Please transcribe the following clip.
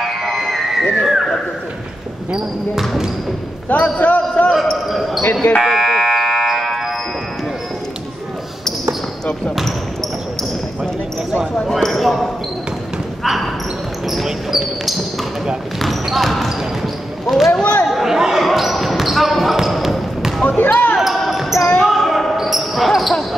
Stop, stop, stop! Good, good, good, good. Stop, stop. Next one. Oh, wait, one! Oh, tira!